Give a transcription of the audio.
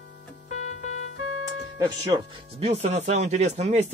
Эх, черт, сбился на самом интересном месте.